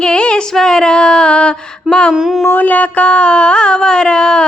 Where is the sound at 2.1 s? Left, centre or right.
Centre.